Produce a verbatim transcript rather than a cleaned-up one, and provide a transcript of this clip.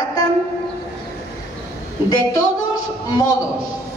De todos modos.